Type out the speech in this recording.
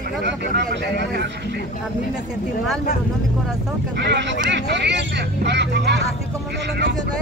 Y otro, porque ayer pues a mí me sentí mal, me dolió mi corazón que no lo mencioné. Así como no lo mencioné.